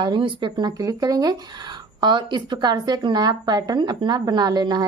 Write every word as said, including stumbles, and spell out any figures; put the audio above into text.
रही हूँ, इस पर अपना क्लिक करेंगे और इस प्रकार से एक नया पैटर्न अपना बना लेना है।